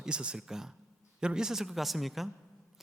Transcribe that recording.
있었을까? 여러분, 있었을 것 같습니까?